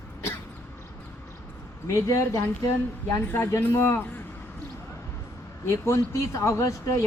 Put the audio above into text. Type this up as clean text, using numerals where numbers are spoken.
Major Dhyanchand यांचा जन्म 29 August.